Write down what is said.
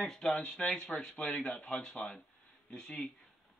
Thanks, Dunch. Thanks for explaining that punchline. You see,